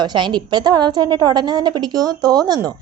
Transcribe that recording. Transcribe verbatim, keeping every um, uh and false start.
പക്ഷേ അതിന്റെ ഇപ്പോഴത്തെ വളർച്ച കണ്ടിട്ട് ഉടനെ തന്നെ പിടിക്കുമെന്ന് തോന്നുന്നു.